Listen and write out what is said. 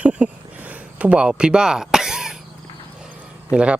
ผู้บ่าวผีบ้า นี่แหละครับ